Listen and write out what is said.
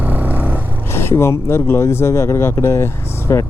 ఇవి పంపుతున్నారు గ్లౌజెస్ అవి అక్కడికక్కడే స్వెట్.